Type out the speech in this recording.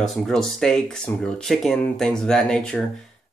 Some grilled steak, some grilled chicken, things of that nature.